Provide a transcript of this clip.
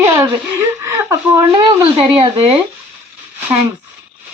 தெரியாது. அப்போ ஒண்ணுமே உங்களுக்கு தெரியாது. Thanks.